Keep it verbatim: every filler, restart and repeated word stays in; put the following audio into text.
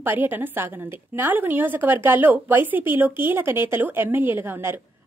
పర్యటన సాగనుంది. నాలుగు నియోజకవర్గాల్లో వైసీపీలో కీలక నేతలు ఎమ్మెల్యేలుగా ఉన్నారు.